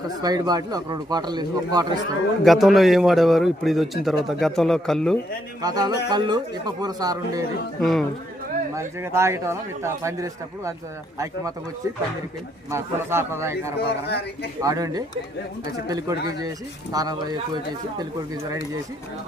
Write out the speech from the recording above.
Sprite bottle ఒక 2 క్వార్టర్లు, ఒక quarter ఇస్తాం. గతంలో ఏం వాడేవారు? ఇప్పుడు ఇది వచ్చిన తర్వాత గతంలో కళ్ళు, గతంలో కళ్ళు ఇప్పపూర సారు ఉండేది. మంచిగా తాగేటోళ్ళం. ఇట్లా పందిరేసేటప్పుడు అంత ఐక్యమతం వచ్చి పందిరికి మా కుల సాంప్రదాయ ప్రకారంగా ఆడుండి మంచి పెళ్లి కొడుకు చేసి స్నానం ఎక్కువ చేసి పెళ్లి కొడుకు రెడీ చేసి.